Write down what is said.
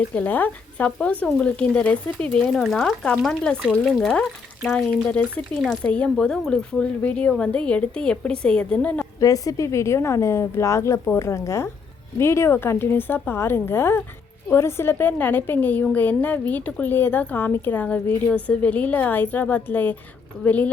எடுக்கலை. சப்போஸ் உங்களுக்கு இந்த ரெசிபி வேணும்னா கமெண்டில் சொல்லுங்கள். நான் இந்த ரெசிபி நான் செய்யும்போது உங்களுக்கு ஃபுல் வீடியோ வந்து எடுத்து எப்படி செய்யுதுன்னு நான் ரெசிபி வீடியோ நான் விலாகில் போடுறேங்க. வீடியோவை கண்டினியூஸாக பாருங்கள். ஒரு சில பேர் நினைப்பீங்க, இவங்க என்ன வீட்டுக்குள்ளேயே தான் காமிக்கிறாங்க வீடியோஸு, வெளியில் ஹைதராபாத்தில் வெளியில்.